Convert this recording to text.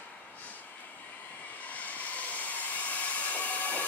(no speech)